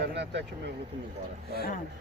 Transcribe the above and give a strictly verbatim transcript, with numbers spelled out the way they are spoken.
Cənnətdəki mövludu mübarək.